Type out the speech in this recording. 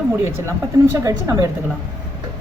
மூடி வச்சிடலாம். 10 நிமிஷம் கழித்து நம்ம எடுத்துக்கலாம்.